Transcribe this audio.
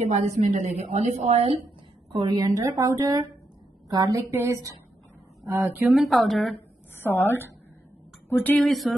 के बाद इसमें डलेगा olive oil, coriander powder, garlic paste, cumin powder, salt, कुटी हुई।